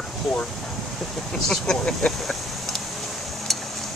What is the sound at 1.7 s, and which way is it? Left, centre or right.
Speech, centre.